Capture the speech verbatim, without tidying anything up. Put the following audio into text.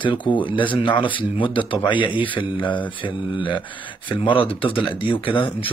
لكم لازم نعرف المدة الطبيعية إيه في ال في ال في المرض، بتفضل قد إيه وكده. نشوف.